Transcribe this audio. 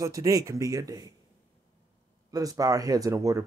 So today can be your day. Let us bow our heads in a word of